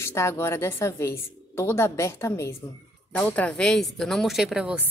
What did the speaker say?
Está agora dessa vez, toda aberta mesmo. Da outra vez, eu não mostrei pra vocês.